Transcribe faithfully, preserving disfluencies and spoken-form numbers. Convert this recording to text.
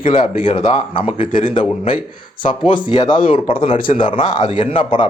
அப்படிங்கிறது தான் நமக்கு தெரிந்த உண்மை. சப்போஸ் ஏதாவது ஒரு படத்தில் நடிச்சிருந்தாருன்னா அது என்ன படம்?